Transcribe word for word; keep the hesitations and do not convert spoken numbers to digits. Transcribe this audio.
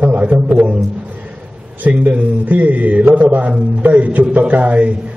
ทั้งหลายทั้งปวง สิ่งหนึ่งที่รัฐบาลได้จุดประกาย